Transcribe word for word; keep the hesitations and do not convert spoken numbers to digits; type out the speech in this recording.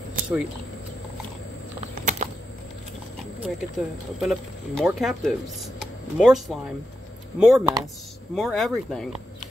Sweet. I get to open up more captives, more slime, more mess, more everything.